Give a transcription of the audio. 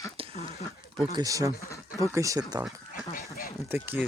Поки що так. Такі.